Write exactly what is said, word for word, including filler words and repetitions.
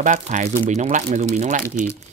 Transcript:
Bác phải dùng bình nóng lạnh, mà dùng bình nóng lạnh thì.